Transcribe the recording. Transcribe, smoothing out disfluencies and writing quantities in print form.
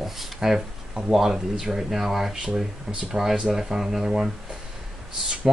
I have a lot of these right now, actually. I'm surprised that I found another one.